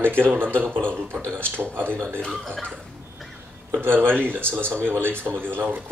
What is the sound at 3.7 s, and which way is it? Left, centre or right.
Speech, right.